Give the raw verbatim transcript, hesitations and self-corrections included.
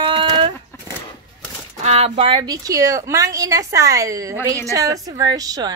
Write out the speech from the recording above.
Uh, barbecue, Mang Inasal, Mang Rachel's version.